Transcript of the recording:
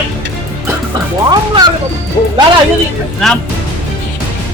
দাঁড়া, নাম।